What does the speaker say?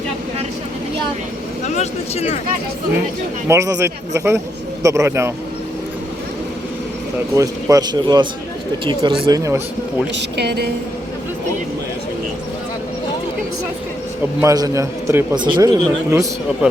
А можна починати? Можна заходити? Доброго дня вам. Так, ось перший раз в такій корзині, ось пульт. Обмеження 3 пасажири, ну, плюс оператор.